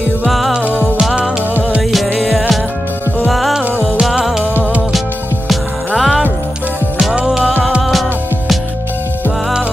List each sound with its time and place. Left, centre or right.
0.7 s music: centre
1.9 s music: centre
4.1 s music: centre
5.9 s music: centre
7.2 s music: centre